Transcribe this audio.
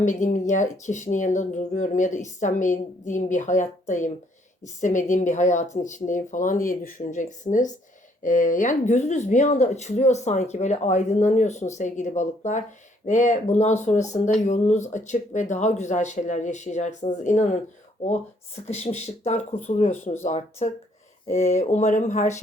Bir yer, kişinin yanında duruyorum ya da istenmediğim bir hayattayım, istemediğim bir hayatın içindeyim falan diye düşüneceksiniz. Yani gözünüz bir anda açılıyor sanki, böyle aydınlanıyorsunuz sevgili balıklar ve bundan sonrasında yolunuz açık ve daha güzel şeyler yaşayacaksınız. İnanın o sıkışmışlıktan kurtuluyorsunuz artık. Umarım her şey